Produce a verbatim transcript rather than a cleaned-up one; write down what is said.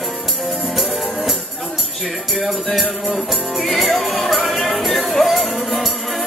She said everything will be all right.